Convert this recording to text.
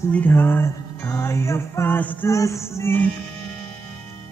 Sweetheart, are you fast asleep?